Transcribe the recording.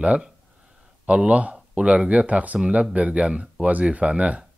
Alloh ularga taqsimlab bergan vazifani.